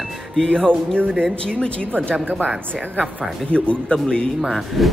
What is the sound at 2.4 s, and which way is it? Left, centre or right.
Speech, right.